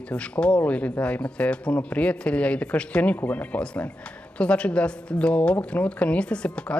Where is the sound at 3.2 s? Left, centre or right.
Left.